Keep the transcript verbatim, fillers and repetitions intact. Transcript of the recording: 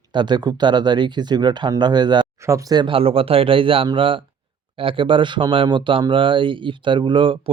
তাতে খুব তাড়াতাড়ি খিচুড়িগুলো ঠান্ডা হয়ে যায়। সবচেয়ে ভালো কথা এটাই যে আমরা একেবারে সময় মতো আমরা এই ইফতারগুলো।